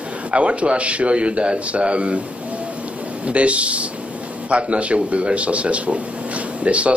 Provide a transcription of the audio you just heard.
I want to assure you that this partnership will be very successful. The